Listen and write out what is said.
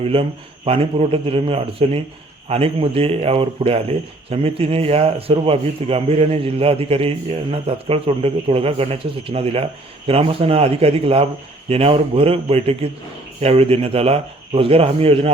विलंब, पाणी पुरवठ्यातील अडचणी, अनेक मुद्दे यावर पुढे आले. समितीने या सर्व बाबीत गांभीर्याने जिल्हाधिकारी यांना तात्काळ तोडगा करण्याच्या सूचना दिल्या. ग्रामस्थांना अधिकाधिक लाभ देण्यावर भर बैठकीत यावेळी देण्यात आला. रोजगार हमी योजना.